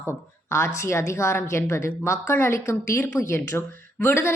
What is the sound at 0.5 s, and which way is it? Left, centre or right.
A woman's voice, left.